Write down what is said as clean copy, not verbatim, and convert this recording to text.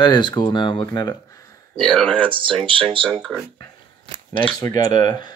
That is cool now I'm looking at it. Yeah, I don't know how it's the Shang Tsung card. Next we got a